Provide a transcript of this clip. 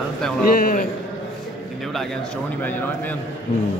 Hands down. Yeah. Like, you can do that against journeyman, you know what I mean?